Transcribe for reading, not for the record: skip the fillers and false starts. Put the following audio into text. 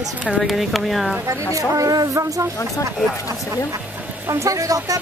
Elle va gagner combien? 25. 25. Oh putain, c'est bien. 25.